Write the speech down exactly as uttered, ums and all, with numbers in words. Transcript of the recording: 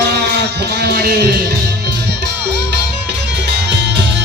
ખમાવાળી.